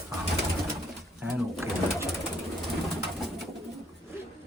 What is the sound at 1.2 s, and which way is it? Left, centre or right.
Speech, centre.